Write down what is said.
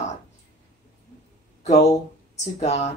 Go to God.